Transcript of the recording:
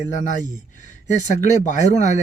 नाही. हे सगळे बाहेरून आले.